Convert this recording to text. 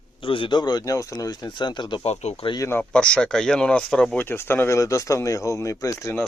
Друзі, доброго дня, установочний центр Допавто Україна. Porsche Cayenne у нас в роботі. Встановили доставний головний пристрій на